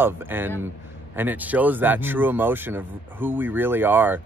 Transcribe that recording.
And it shows that true emotion of who we really are.